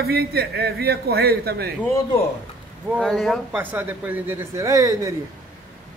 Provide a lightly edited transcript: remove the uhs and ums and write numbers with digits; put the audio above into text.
Via correio também. Tudo. Vou passar depois o endereço dele. Aí, Neri.